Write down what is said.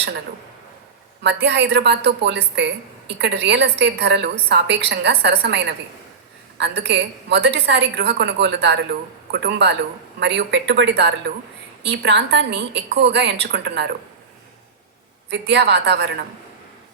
మధ్య హైదరాబాద్తో పోలిస్తే ఇక్కడ రియల్ ఎస్టేట్ ధరలు సాపేక్షంగా సరసమైనవి. అందుకే మొదటిసారి గృహ కొనుగోలుదారులు, కుటుంబాలు మరియు పెట్టుబడిదారులు ఈ ప్రాంతాన్ని ఎక్కువగా ఎంచుకుంటున్నారు. విద్యా వాతావరణం.